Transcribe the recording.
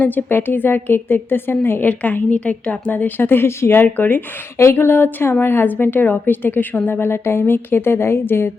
যে প্যাটিস আর কেক দেখতেছেন না, এর কাহিনীটা একটু আপনাদের সাথে শেয়ার করি। এইগুলো হচ্ছে আমার হাজব্যান্ডের অফিস থেকে সন্ধ্যাবেলা টাইমে খেতে দেয়, যেহেতু।